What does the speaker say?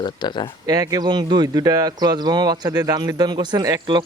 টাকা। 1 এবং 2 দুইটা ক্রস বোমা বাচ্চাদের দাম নির্ধারণ করছেন 1 লক্ষ।